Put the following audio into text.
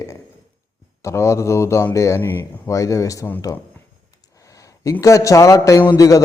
తర్వాత చదువుదాంలే అని వాయిదా వేస్తూ ఉంటాం. ఇంకా చాలా టైం ఉంది కదా.